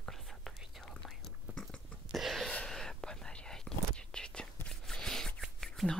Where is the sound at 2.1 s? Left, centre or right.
Centre.